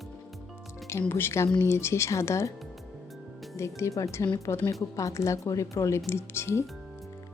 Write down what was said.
Ambush গাম নিয়েছি সাদার। দেখতেই পাচ্ছেন আমি প্রথমে খুব পাতলা করে প্রলেপ দিচ্ছি।